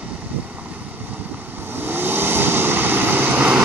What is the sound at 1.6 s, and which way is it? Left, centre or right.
Vehicle, right.